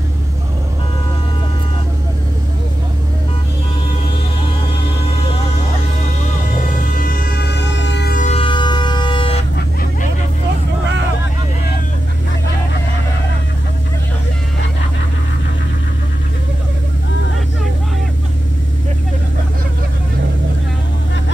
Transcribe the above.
(no speech)